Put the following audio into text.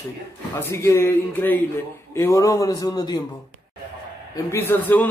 Así que increíble. Volvemos con el segundo tiempo. Empieza el segundo.